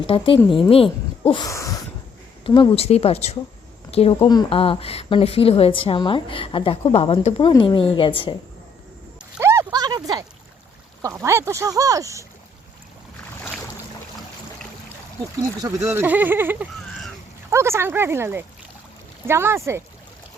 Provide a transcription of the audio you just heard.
জলটাতে নেমে উফ, তোমরা বুঝতেই পারছো কীরকম মানে ফিল হয়েছে আমার। আর দেখো বাবান তো পুরো নেমেই গেছে। যায় বাবা, এত সাহস! মুখি মুখি সব ভিতরে যাবে। ওকে স্নান করে দিলালে জামা আছে।